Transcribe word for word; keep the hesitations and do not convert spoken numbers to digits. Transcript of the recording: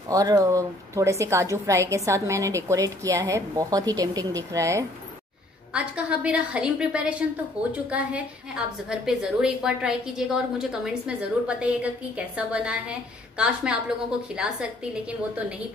और थोड़े से काजू फ्राई के साथ मैंने डेकोरेट किया है। बहुत ही टेम्पटिंग दिख रहा है। आज का हब मेरा हलीम प्रिपरेशन तो हो चुका है। आप घर पे ज़रूर एक बार ट्राई कीजिएगा और मुझे कमेंट्स में ज़रूर बताइएगा कि कैसा बना है। काश मैं आप लोगों को खिला सकती, लेकिन वो तो नहीं।